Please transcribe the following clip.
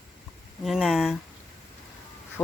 Yun na.